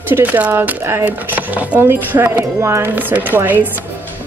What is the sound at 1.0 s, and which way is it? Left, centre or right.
Speech, right.